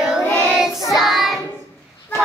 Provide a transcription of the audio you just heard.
His Son.